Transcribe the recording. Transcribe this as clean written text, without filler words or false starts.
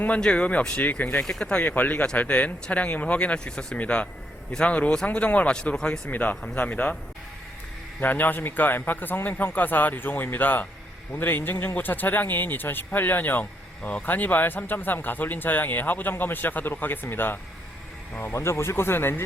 측만지 위험이 없이 굉장히 깨끗하게 관리가 잘 된 차량임을 확인할 수 있었습니다. 이상으로 상부 점검을 마치도록 하겠습니다. 감사합니다. 네, 안녕하십니까. 엠파크 성능평가사 류종호입니다. 오늘의 인증중고차 차량인 2018년형 카니발 3.3 가솔린 차량의 하부 점검을 시작하도록 하겠습니다. 먼저 보실 곳은 엔진